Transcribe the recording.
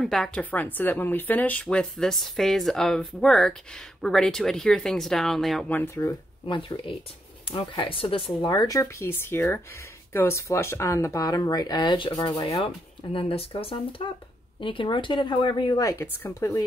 Back to front so that when we finish with this phase of work, we're ready to adhere things down, layout 1 through 8. Okay, so this larger piece here goes flush on the bottom right edge of our layout, and then this goes on the top. And you can rotate it however you like. It's completely